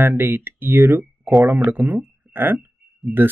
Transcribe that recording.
And 8 ഈ ഒരു column എടുക്കുന്നു ആൻഡ് this.